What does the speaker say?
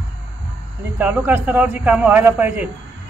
आणि तालुका स्तरावर जी कामं व्हायला पाहिजेत.